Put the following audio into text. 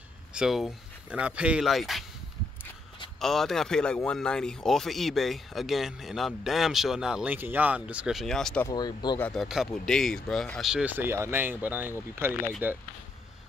So, and I paid like, I think I paid like $190 off of eBay again, and I'm damn sure not linking y'all in the description. Y'all stuff already broke after a couple days, bro. I should say y'all name, but I ain't gonna be petty like that.